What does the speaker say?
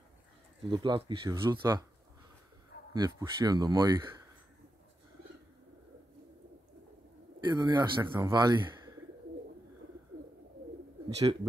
Do klatki się wrzuca. Nie wpuściłem do moich. Jeden jaśniak tam wali. Dzisiaj